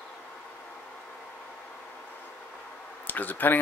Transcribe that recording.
Because depending